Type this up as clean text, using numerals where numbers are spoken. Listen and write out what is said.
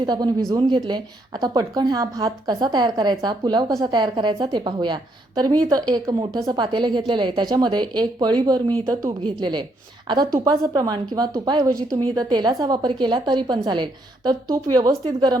आपण भिजवून घेतले. आता पटकन हा भात कसा तयार करायचा, पुलाव कसा तयार करायचा ते पाहूया. तर मी इथं एक मोठंसं पातेलं घेतलेलं आहे, त्याच्यामध्ये एक पळीभर मी इथं तूप घेतलेलं आहे. आता तुपाचं प्रमाण किंवा तुपाऐवजी तुम्ही इथं तेलाचा वापर केला तरी पण चालेल. तर तूप व्यवस्थित गरम.